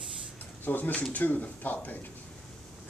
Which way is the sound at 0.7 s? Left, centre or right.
Left.